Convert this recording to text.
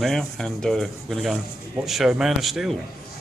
Now, and we're going to go and watch Man of Steel.